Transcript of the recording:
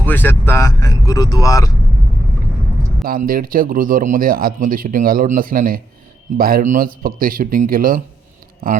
बघू शकता गुरुद्वार. नांदेडच्या गुरुद्वारमध्ये आतमध्ये शूटिंग अलाउड नसल्याने बाहेरूनच फक्त शूटिंग केलं.